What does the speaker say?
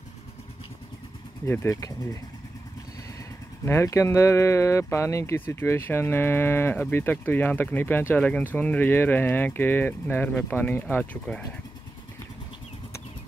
ये देखें जी, नहर के अंदर पानी की सिचुएशन अभी तक तो यहाँ तक नहीं पहुँचा, लेकिन सुन ये रहे हैं कि नहर में पानी आ चुका है।